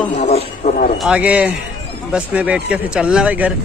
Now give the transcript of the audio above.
आगे बस में बैठ के फिर चलना है भाई घर।